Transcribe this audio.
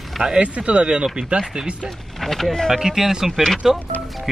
A este todavía no pintaste, ¿viste? Aquí tienes un perrito.